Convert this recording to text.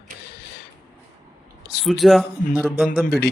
സുജ നിർബന്ധം പിടി.